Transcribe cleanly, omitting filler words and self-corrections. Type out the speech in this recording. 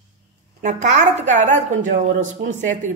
நான் காரத்துக்காக தான் அது கொஞ்சம் ஒரு ஸ்பூன் சேர்த்துக்கிட்டேன்.